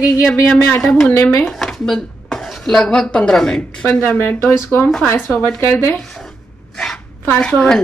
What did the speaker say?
ये अभी हमें आटा भूनने में लगभग 15 मिनट। 15 मिनट। तो इसको हम फास्ट फॉरवर्ड कर दें। Fast forward.